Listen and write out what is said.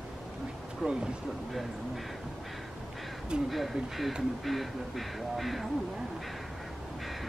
Crows just starting to gather around. You know, that big shake in the tree up, that big blob. Oh, yeah.